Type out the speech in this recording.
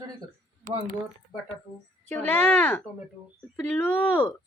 वांग, बटाटो, चिवला. टोमॅटो. पिल्लू.